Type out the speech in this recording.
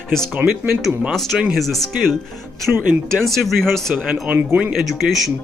His commitment to mastering his skill through intensive rehearsal and ongoing education